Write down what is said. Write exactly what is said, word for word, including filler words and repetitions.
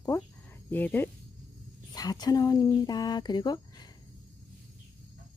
꽃 얘들 사천 원입니다. 그리고.